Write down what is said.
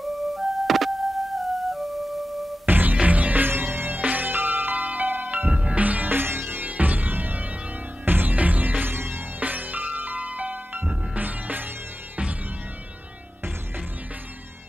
(no speech)